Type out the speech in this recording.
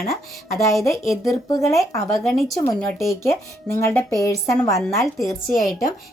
അതായത് എതിർപ്പുകളെ അവഗണിച്ച് മുന്നോട്ടേക്ക് നിങ്ങളുടെ പേഴ്സൺ വന്നാൽ തീർച്ചയായിട്ടും.